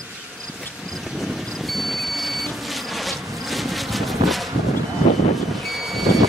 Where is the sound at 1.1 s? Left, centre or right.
Centre.